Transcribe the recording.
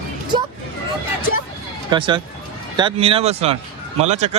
कशात? त्यात मी नाही बसणार, मला चक्कर.